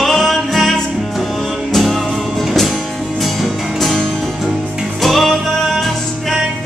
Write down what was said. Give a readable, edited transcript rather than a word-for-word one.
One has gone, no. For the strength.